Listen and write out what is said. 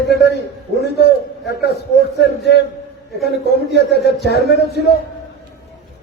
Secretary, উনি তো একটা স্পোর্টসের যে এখানে কমিটি আছে, তার চেয়ারম্যানও ছিল।